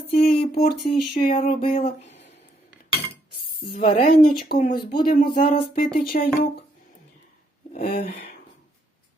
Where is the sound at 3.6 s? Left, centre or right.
Left.